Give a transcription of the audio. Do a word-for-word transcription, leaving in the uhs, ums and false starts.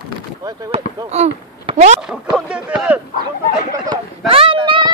Wait, wait, wait. Go. Oh. What? Go, go, go, go. Oh no!